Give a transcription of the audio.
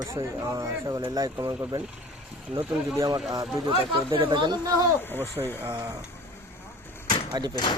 অবশ্যই সকলে like comment করবেন। নতুন যদি আমার ভিডিওটা কেউ দেখে থাকেন, অবশ্যই আইডি পেজ।